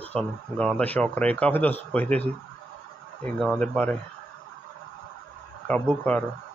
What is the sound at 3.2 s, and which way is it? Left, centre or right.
Speech, centre.